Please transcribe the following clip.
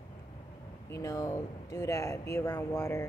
You know, do that. Be around water.